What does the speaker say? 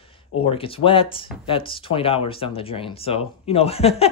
or it gets wet, that's $20 down the drain. So, you know,